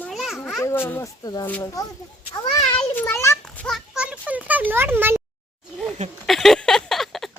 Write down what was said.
ಜಿಂಕೆಗಳು ಮಸ್ತ್ ಅದಾವ ನೋಡಿ. ಅವ ಅಲ್ಲಿ ಮಳ ಹಾಕೊಂಡು ಕುಂತ ನೋಡ್.